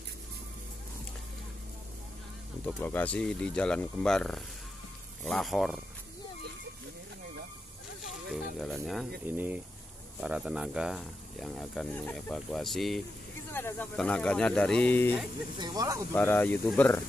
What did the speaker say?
Untuk lokasi di Jalan Kembar Lahore. Itu jalannya. Ini para tenaga yang akan mengevakuasi tenaganya dari para YouTuber.